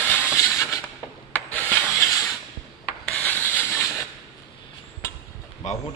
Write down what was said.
Bảo hút.